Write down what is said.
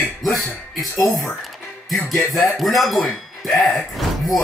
Listen, it's over. Do you get that? We're not going back. What?